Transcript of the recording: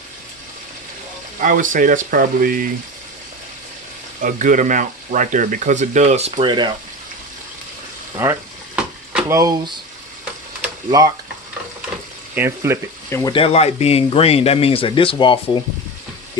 I would say that's probably a good amount right there because it does spread out. All right, close, lock, and flip it. And with that light being green, that means that this waffle